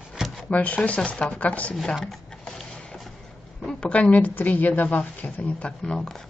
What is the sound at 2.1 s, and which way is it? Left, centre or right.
Printer, centre.